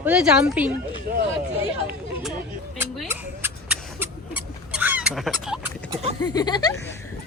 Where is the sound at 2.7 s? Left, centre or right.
Centre.